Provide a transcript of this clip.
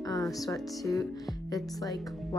sweatsuit. It's like